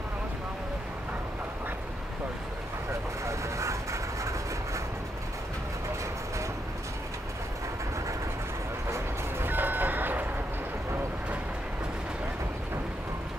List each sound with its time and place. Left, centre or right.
3.3 s vehicle: right
9.5 s vehicle: right